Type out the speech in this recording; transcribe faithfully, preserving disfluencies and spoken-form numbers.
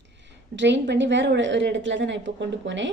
Train பண்ணி வேறு ஒரு ஒரு இடத்துல தான் நான் இப்போ கொண்டு போனேன்.